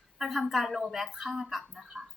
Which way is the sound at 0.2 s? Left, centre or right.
Centre.